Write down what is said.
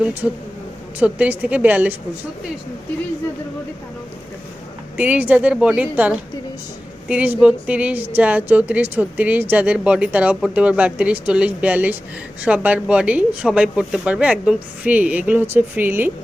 36 থেকে 42 পর্যন্ত। 36 না, 30 যাদের বডি তারাও পড়তে পারবে। 30 যাদের বডি তারা 30, 30, 32, যা 34, 36 যাদের বডি তারাও পড়তে পারবে। 38, 40, 42 সবার বডি সবাই পড়তে পারবে, একদম ফ্রি। এগুলো হচ্ছে ফ্রিলি।